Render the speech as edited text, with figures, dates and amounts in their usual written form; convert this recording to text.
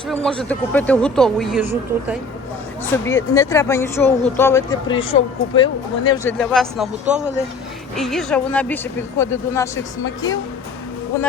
Ви можете купити готову їжу тут. Собі не треба нічого готувати, прийшов, купив, вони вже для вас наготовили. І їжа, вона більше підходить до наших смаків. Вона